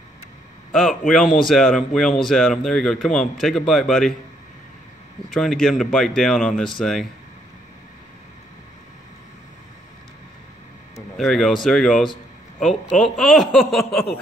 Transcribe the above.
Oh, we almost had him. We almost had him. There you go. Come on, take a bite, buddy. We're trying to get him to bite down on this thing. There he goes. There he goes. Oh, oh, oh!